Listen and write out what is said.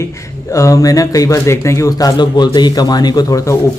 मैं ना कई बार देखते हैं कि उस्ताद लोग बोलते हैं कि कमानी को थोड़ा सा।